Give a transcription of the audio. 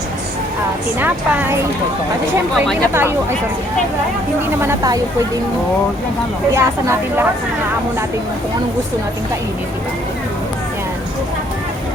Tinapay. Kasi syempre, hindi na tayo, ay sorry, hindi naman na tayo pwedeng iasa natin lahat sa mga amo natin kung anong gusto natin kainin, di ba? Yan.